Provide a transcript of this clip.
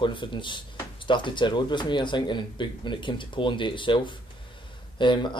Confidence started to erode with me, I think, and when it came to polling day itself.